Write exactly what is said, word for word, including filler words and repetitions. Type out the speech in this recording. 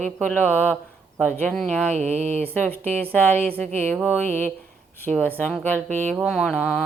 विपुल. पर्जन्य येई सृष्टी सारी सुखी होई शिवसंकल्पी हो मन.